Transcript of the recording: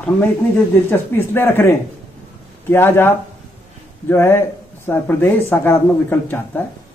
हमें इतनी दिलचस्पी इसलिए रख रहे हैं कि आज आप जो है प्रदेश सकारात्मक विकल्प चाहता है।